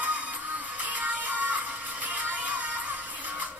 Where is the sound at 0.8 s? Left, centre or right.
Right.